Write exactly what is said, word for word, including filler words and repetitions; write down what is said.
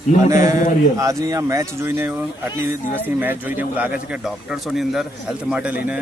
અને આજની આ મેચ જોઈને, આટલી દિવસની મેચ જોઈને એવું લાગે છે કે ડૉક્ટર્સોની અંદર હેલ્થ માટે લઈને.